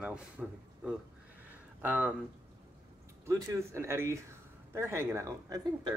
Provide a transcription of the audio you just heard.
Know. Bluetooth and Eddie, they're hanging out. I think they're